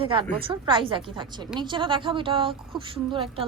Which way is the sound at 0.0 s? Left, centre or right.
Centre.